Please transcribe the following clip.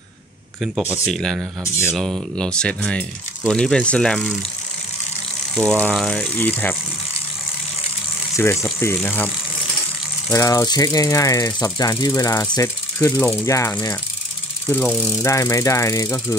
ขึ้นปกติแล้วนะครับ เดี๋ยวเราเซตให้ ตัวนี้เป็น SRAM ตัว eTap 11 speed นะครับ เวลาเราเช็คง่ายๆ สับจานที่เวลาเซตขึ้นลงยากเนี่ย ขึ้นลงได้ไหมได้นี่ก็คือ